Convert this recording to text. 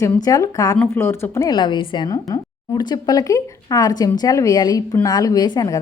చెంచాలు corn flour చొప్పున ఇలా వేసాను. 3 చిప్పలకి 6 చెంచాలు వేయాలి. ఇప్పుడు 4 వేసాను కదా.